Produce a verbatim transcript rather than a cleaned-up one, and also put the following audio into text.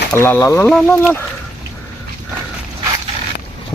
আল্লাহ আল্লাহ আল্লাহ আল্লাহ আল্লাহ।